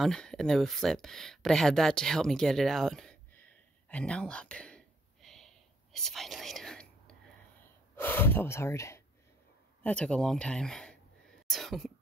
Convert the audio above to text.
And they would flip. But I had that to help me get it out. And now look, it's finally done. That was hard. That took a long time. So.